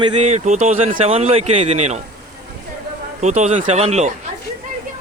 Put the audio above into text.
ఇది 2007లో ఎక్కిన ఇది నేను 2007లో.